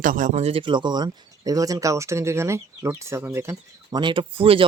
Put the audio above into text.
হয়। আপনারা যদি একটু লক্ষ্য করেন, দেখতে পাচ্ছেন কাগজটা কিন্তু এখানে লড়তেছে। আপনারা দেখেন, মানে একটা পুড়ে যাওয়া।